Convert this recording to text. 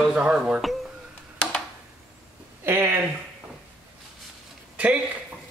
Goes the hardware. And take